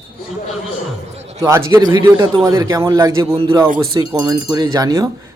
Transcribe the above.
তো আজকের ভিডিওটা তোমাদের কেমন লাগছে বন্ধুরা অবশ্যই কমেন্ট করে জানিও।